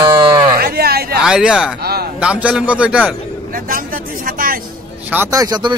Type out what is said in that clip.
আইরিয়া। দাম চাইলেন কত এটার? দাম চাচ্ছি 27। 27? এত।